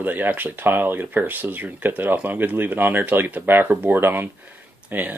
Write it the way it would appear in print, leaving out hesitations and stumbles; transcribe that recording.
They actually tile. I get a pair of scissors and cut that off. I'm going to leave it on there until I get the backerboard on, and